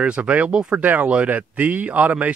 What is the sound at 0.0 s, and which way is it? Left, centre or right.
Speech, right.